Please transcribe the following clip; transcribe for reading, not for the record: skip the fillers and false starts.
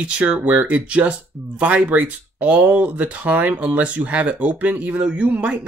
Feature where it just vibrates all the time unless you have it open, even though you might